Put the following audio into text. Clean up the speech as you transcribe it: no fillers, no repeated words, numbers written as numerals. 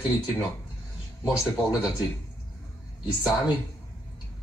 Definitivno možete pogledati i sami.